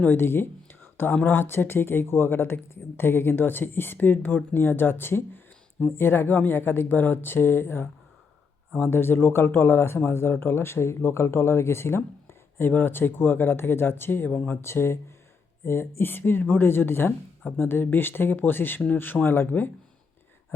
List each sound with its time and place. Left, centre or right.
0.0 s a sound: left
1.1 s speech: left
14.3 s speech: left
14.6 s speech: left